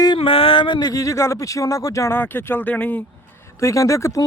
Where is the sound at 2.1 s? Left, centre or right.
Left.